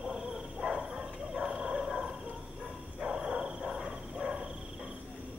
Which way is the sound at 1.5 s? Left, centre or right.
Centre.